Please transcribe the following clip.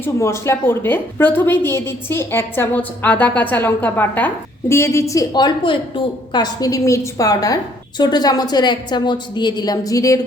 কিছু মশলা পড়বে। প্রথমেই দিয়ে দিচ্ছি 1 চামচ আদা কাঁচা লঙ্কা বাটা, দিয়ে দিচ্ছি অল্প একটু কাশ্মীরি মির্চ পাউডার, ছোট চামচের 1 চামচ দিয়ে দিলাম জিরের।